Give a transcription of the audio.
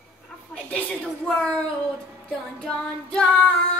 And this is the world. Dun dun dun.